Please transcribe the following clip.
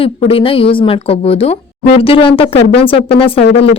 ಈ ಪುಡಿನ ಯೂಸ್ ಮಾಡ್ಕೋಬಹುದು. ಹುರಿದಿರುವಂತ ಕರ್ಬೇವಿನ ಸೊಪ್ಪನ್ನ ಸೈಡಲ್ಲಿ.